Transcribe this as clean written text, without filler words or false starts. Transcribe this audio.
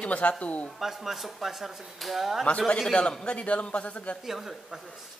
Cuma satu. Pas masuk Pasar Segar, masuk aja ke dalam. Enggak, di dalam Pasar Segar. Iya, maksudnya pas.